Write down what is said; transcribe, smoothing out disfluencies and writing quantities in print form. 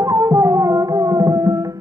(no speech)